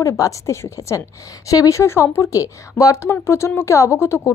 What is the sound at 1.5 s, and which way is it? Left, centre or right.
Speech, left.